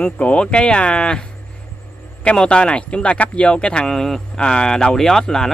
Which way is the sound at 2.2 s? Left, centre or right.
Centre.